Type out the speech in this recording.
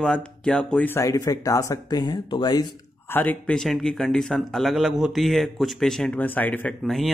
बाद क्या कोई साइड इफ़ेक्ट आ सकते हैं? तो गाइज हर एक पेशेंट की कंडीशन अलग अलग होती है, कुछ पेशेंट में साइड इफ़ेक्ट नहीं।